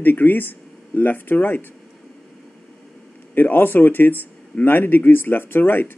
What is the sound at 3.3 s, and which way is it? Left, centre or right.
Speech, left.